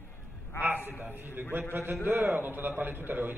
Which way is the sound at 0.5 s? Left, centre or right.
Left.